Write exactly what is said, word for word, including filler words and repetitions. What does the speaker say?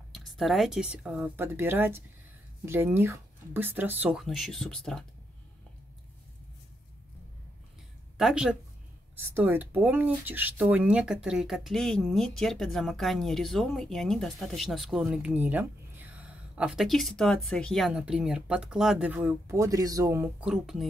Старайтесь подбирать для них быстро сохнущий субстрат. Также стоит помнить, что некоторые каттлеи не терпят замокания ризомы, и они достаточно склонны к гнилям. А в таких ситуациях я, например, подкладываю под ризому крупные